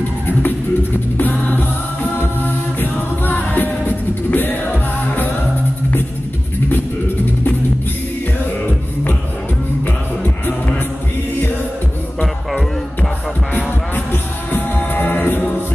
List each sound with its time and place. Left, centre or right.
0.3 s music: left
2.1 s a capella: left
9.8 s music: left
13.5 s music: left